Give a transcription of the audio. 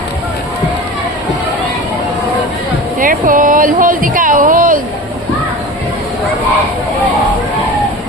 Careful. Hold ikaw, hold.